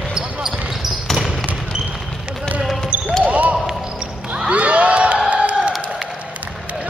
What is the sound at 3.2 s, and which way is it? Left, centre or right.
Basketball bounce, right.